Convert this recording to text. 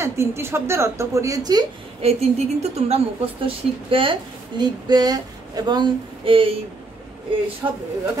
তিনটি শব্দের অর্থ করিয়েছি, এই তিনটি কিন্তু তোমরা মুখস্থ শিখবে, লিখবে এবং এই সব।